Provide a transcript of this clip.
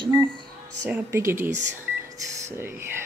See how big it is. Let's see.